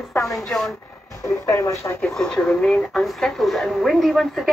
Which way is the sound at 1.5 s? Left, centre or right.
Left.